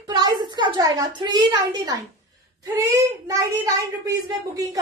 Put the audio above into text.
Price इसका जाएगा 399, 399 rupees में बुकिंग।